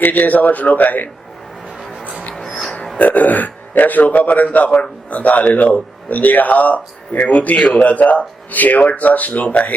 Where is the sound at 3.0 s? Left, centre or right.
Left.